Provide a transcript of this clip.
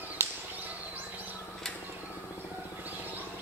(no speech)